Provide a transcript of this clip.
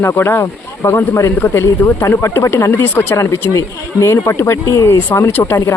కూడా భగవంతుడు మరి ఎందుకో తెలియదు, తను పట్టుబట్టి నన్ను తీసుకొచ్చారనిపించింది. నేను పట్టుబట్టి స్వామిని చూడటానికి.